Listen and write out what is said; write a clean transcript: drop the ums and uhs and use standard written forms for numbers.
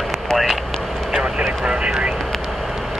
Complaint. You work at a grocery.